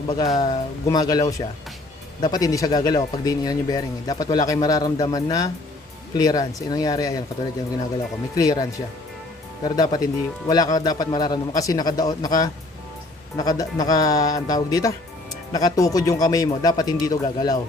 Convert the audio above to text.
Kumbaga gumagalaw siya. Dapat hindi siya gagalaw pag diniinan yung bearing. Dapat wala kayong mararamdaman na clearance. Eh, nangyari, ayan, katulad yung ginagalaw ko, may clearance siya. Pero dapat hindi, wala ka dapat mararamdaman kasi ang tawag dito, nakatukod yung kamay mo, dapat hindi to gagalaw.